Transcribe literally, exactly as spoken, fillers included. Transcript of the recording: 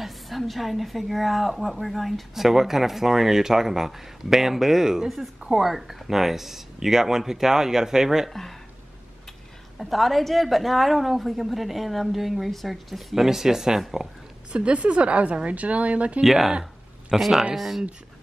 Yes, I'm trying to figure out what we're going to put. So what kind of flooring are you talking about? Bamboo. This is cork. Nice. You got one picked out? You got a favorite? I thought I did, but now I don't know if we can put it in. I'm doing research to see. Let me see a sample. So this is what I was originally looking yeah, at. that's nice.